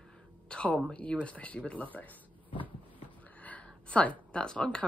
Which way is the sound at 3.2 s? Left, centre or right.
Left.